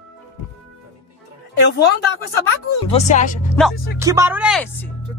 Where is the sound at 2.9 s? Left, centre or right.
Left.